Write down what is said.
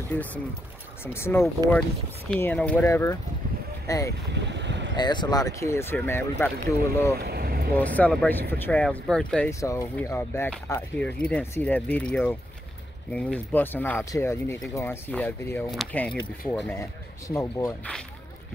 Do some snowboarding, skiing or whatever. Hey, it's a lot of kids here, man. We about to do a little celebration for Trav's birthday, so we are back out here. If you didn't see that video when we was busting our tail, you need to go and see that video when we came here before, man. Snowboarding.